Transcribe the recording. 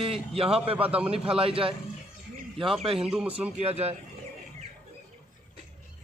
यहाँ पे बदअमनी फैलाई जाए, यहाँ पे हिंदू मुस्लिम किया जाए।